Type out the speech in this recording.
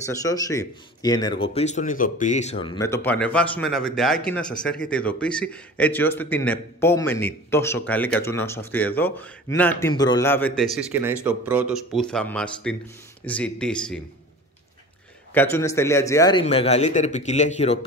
Σας σώσει η ενεργοποίηση των ειδοποιήσεων. Με το που ανεβάσουμε ένα βιντεάκι να σας έρχεται ειδοποίηση, έτσι ώστε την επόμενη τόσο καλή κατσούνα όσο αυτή εδώ να την προλάβετε εσείς και να είστε ο πρώτος που θα μας την ζητήσει. Κατσούνες.gr, η μεγαλύτερη ποικιλία χειροποίησης.